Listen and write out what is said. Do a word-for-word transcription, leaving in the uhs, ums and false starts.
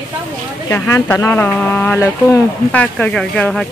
Cho han tao nó là lời cung ba cơ rồi rồi.